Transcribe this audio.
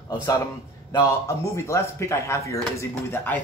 of Sodom. Now, a movie, the last pick I have here is a movie that I